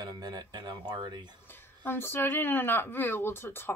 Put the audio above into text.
In a minute, and I'm already... I'm starting to not be able to talk.